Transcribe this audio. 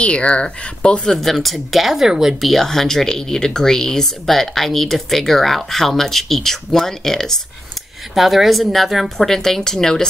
Here, both of them together would be 180 degrees, but I need to figure out how much each one is. Now, there is another important thing to notice.